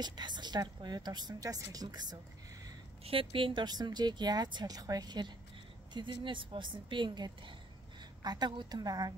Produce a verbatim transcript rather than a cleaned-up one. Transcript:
Дасгалаар буюу дурсамжаа солино гэсэн үг. Тэгэхээр би энэ дурсамжийг яаж солих вэ гэхээр тэднээс буусан би ингээд гадаа хүйтэн байгаа.